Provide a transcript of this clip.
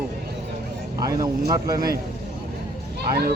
ఆయన ఉన్నట్లనే ఆయన.